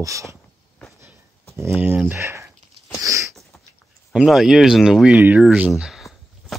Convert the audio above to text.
And I'm not using the weed eaters and